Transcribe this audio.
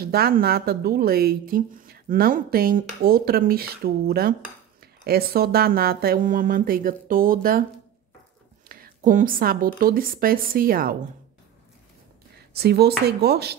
Da nata do leite, não tem outra mistura, é só da nata, é uma manteiga toda com um sabor todo especial. Se você gosta.